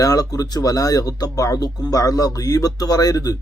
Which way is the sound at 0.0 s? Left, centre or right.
Left.